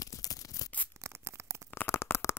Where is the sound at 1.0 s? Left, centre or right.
Right.